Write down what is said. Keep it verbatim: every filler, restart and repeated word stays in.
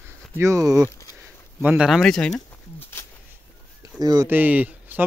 यो भन्दा राम्रै छ होइन? यो त्यही। सब।